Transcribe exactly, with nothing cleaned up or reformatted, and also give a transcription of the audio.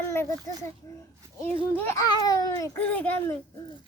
রান্না করতেছে, এরকম করে করে গান।